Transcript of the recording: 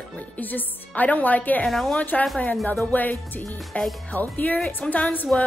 It's just, I don't like it, and I want to try to find another way to eat egg healthier. Sometimes what